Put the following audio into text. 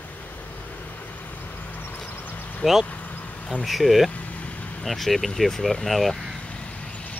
Well, I'm sure. Actually, I've been here for about an hour.